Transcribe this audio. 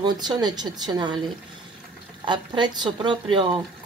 Promozioni eccezionali, a prezzo proprio.